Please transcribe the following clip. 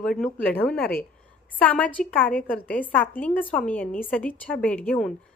निवडणूक लढवणारे सामाजिक कार्यकर्ते सातलिंग स्वामी यांनी सदिच्छा भेट घेऊन.